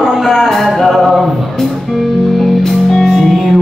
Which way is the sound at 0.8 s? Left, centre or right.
Centre.